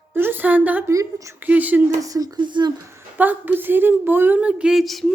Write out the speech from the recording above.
Duru sen daha 1,5 yaşındasın kızım. Bak bu senin boyunu geçmiş.